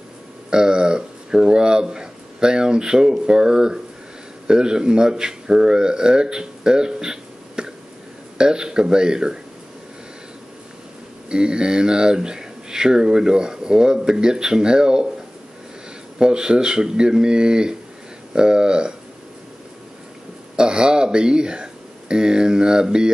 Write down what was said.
For what I've found so far, isn't much for an excavator. And I'd sure would love to get some help. Plus this would give me a hobby, and I'd be